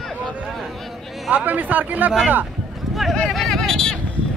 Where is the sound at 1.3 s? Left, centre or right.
Right.